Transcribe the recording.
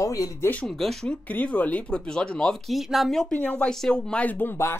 E ele deixa um gancho incrível ali pro episódio 9, que na minha opinião vai ser o mais bombástico.